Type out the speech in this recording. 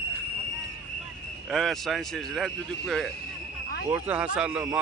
Evet sayın seyirciler, Düdüklü Orta Hasarlı.